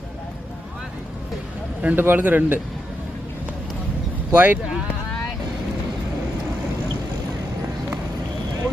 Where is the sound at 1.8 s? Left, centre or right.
Right.